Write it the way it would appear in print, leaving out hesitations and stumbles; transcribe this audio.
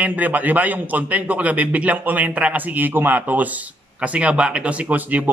Di ba yung content ko kagabi, biglang umentra nga si Kiko Matos. Kasi nga bakit daw si Coach J.